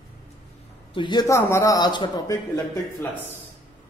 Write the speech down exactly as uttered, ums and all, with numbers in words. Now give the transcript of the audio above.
तो ये था हमारा आज का topic electric flux.